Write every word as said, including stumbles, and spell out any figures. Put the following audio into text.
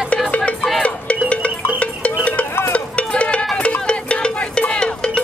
Not for sale. Puerto Rico is not for sale.